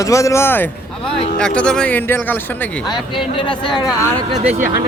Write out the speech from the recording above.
জুবাইদুল ভাই, একটা তো ইন্ডিয়ান কালেকশন নাকি? আর একটা ইন্ডিয়ান আছে আর একটা দেশি।